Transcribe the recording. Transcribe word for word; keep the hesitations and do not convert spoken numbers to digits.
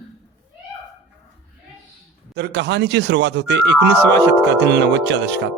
तर कहाणीची सुरुवात होते एकोणीसव्या शतकातील नव्वदच्या दशकात.